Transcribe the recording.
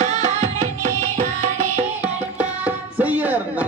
செய்யர்.